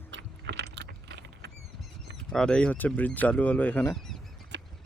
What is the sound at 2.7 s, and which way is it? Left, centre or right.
Speech, left.